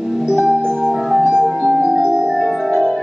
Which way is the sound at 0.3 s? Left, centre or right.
Centre.